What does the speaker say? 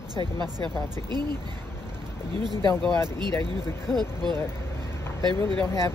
Taking myself out to eat. I usually don't go out to eat. I usually cook, but they really don't have